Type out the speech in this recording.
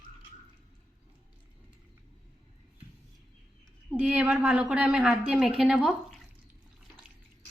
দিয়ে এবার ভালো করে আমি হাত দিয়ে মেখে নেব।